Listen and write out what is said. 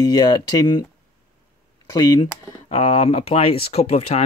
The Teemclean, apply it a couple of times.